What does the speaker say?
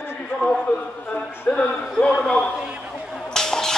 Van Hoften en Dylan Rodeman.